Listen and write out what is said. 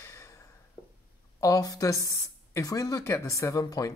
Of this, if we look at the 7.8